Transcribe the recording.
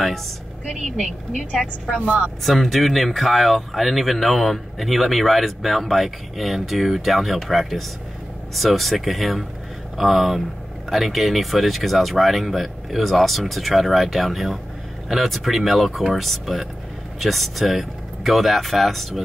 Nice. Good evening. New text from Mom. Some dude named Kyle, I didn't even know him, and he let me ride his mountain bike and do downhill practice. So sick of him. I didn't get any footage because I was riding, but it was awesome to try to ride downhill. I know it's a pretty mellow course, but just to go that fast was